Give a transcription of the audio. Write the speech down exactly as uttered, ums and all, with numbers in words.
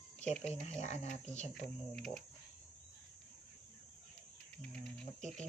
Siyempre, hinahayaan natin siyang tumubo. Ayan. Magtitinda.